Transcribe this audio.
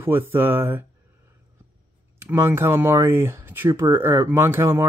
With Mon Calamari Trooper, or Mon Calamari.